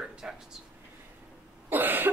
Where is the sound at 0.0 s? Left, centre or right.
Centre.